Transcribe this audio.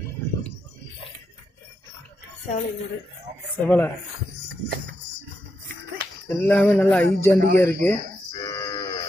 செவலை. எல்லாமே நல்லா ஐஜாண்டிக்காக இருக்குது.